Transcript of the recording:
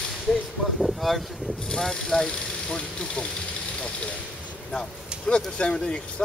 Deze prachtige huizen bewaard blijven voor de toekomst. Nou, gelukkig zijn we erin geslaagd.